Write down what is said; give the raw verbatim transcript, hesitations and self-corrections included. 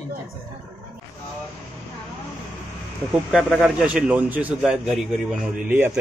तर खूप काय प्रकारची अशी लोणची सुद्धा आहेत घरी घरी बनवलेली. आता.